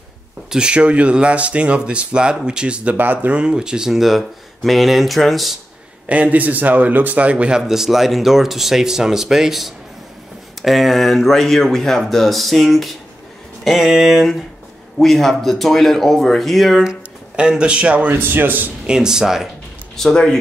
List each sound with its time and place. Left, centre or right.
0.5 s speech: centre
3.3 s a man's voice: centre
6.0 s a man's voice: right; by 16.9 s centre
17.4 s speech: centre
18.1 s a man's voice: right
18.9 s a man's voice: centre
20.0 s speech: centre